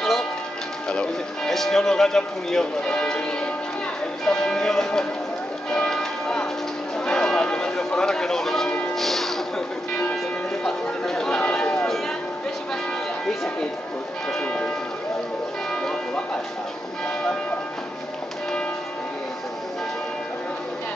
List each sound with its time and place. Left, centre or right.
0.0 s music: centre
0.8 s speech: centre
5.7 s music: centre
7.1 s a sound: centre
8.9 s music: centre
10.6 s speech: centre
14.4 s speech: centre
15.7 s church bell: centre